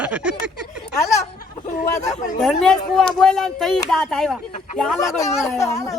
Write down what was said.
હાલો. ધર્મેશ કુવા બોલ્યા ને તઈ દાંત આવ્યા, ત્યાં લગન નો આવ્યા.